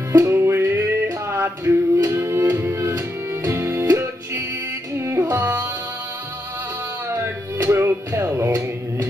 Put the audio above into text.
The way I do. Your cheating heart will tell on.